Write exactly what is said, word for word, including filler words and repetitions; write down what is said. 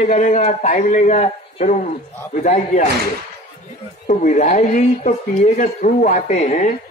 करेगा, टाइम लेगा, फिर विधायक जी आएंगे। तो विधायक जी तो पीए के थ्रू आते हैं।